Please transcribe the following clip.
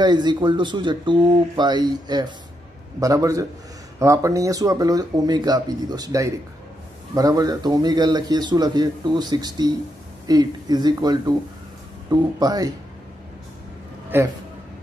Is equal to શું છે? Two pi F, બરાબર છે? હવે આપણને અહીંયા શું આપેલો છે? ઓમેગા આપી દીધો છે ડાયરેક્ટ, બરાબર છે? તો ઓમેગા લખીએ, શું લખીએ? 268 is equal to two pi f.